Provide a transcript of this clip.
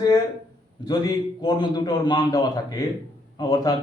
যদি কর্ণ দুটোর মান দেওয়া থাকে, অর্থাৎ।